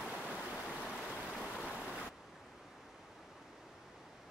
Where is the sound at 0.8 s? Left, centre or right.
Centre.